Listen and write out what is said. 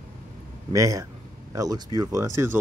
Man, that looks beautiful. I see there's a